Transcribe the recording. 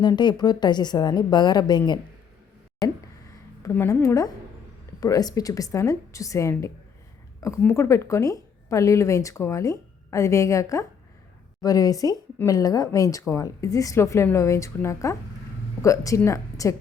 అంటే ఎప్పుడో ట్రై చేసేదాన్ని బగారా బెంగన్. ఇప్పుడు మనం కూడా ఇప్పుడు రెసిపీ చూపిస్తాను, చూసేయండి. ఒక మూకుడు పెట్టుకొని పల్లీలు వేయించుకోవాలి. అది వేగాక కొబ్బరి వేసి మెల్లగా వేయించుకోవాలి. ఇది స్లో ఫ్లేమ్లో వేయించుకున్నాక ఒక చిన్న చెక్క.